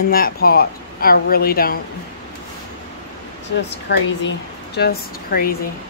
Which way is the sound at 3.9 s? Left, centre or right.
Left.